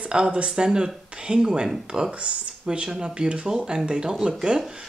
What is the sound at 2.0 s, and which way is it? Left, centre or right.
Speech, right.